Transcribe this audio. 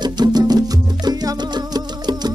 (no speech)